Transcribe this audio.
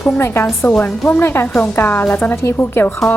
ผู้อำนวยการส่วน ผู้อำนวยการโครงการ และเจ้าหน้าที่ผู้เกี่ยวข้อง